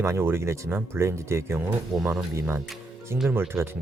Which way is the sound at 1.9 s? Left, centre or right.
Centre.